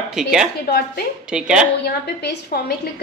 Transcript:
ठीक है, पेस्ट के डॉट पे, ठीक है। तो यहाँ पे पेस्ट फॉर्म में क्लिक।